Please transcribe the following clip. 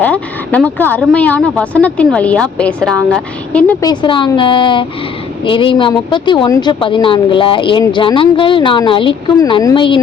நமக்கு அருமையான வசனத்தின் வழியா பேசுறாங்க. என்ன பேசுறாங்க? எரேமியா 31:14 என் ஜனங்கள் நான் அளிக்கும் நன்மையின்.